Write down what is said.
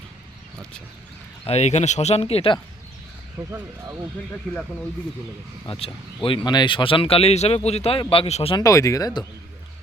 আচ্ছা, আর এখানে শ্মশান কি এটা? শ্মশান ওখানটা ছিল, এখন ওইদিকে চলে গেছে। আচ্ছা, ওই মানে শ্মশানকালী হিসাবে পূজিত হয়, বাকি শ্মশানটা ওইদিকে, তাই তো?